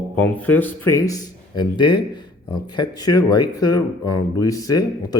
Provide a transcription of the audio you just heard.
Banff Springs and Catch Lake Louise 어떤.